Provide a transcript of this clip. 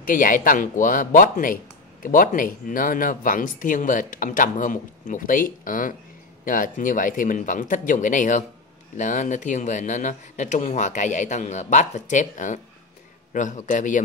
Cái dải tần của bot này, cái bot này nó vẫn thiên về âm trầm hơn một tí. Đó. Như vậy thì mình vẫn thích dùng cái này hơn. Đó, nó thiên về nó trung hòa cả dải tần bass và treble. Đó. Rồi ok, bây giờ.